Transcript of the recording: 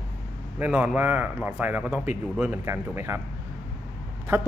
แน่นอนว่าหลอดไฟเราก็ต้องปิดอยู่ด้วยเหมือนกันถูกไหมครับ ถ้า